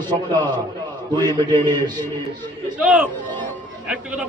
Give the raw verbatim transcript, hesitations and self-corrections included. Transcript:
সবটা তুই মিটিয়ে নিস। একটা কথা।